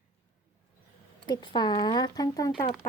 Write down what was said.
ปิดฝาขั้นตอนต่อไป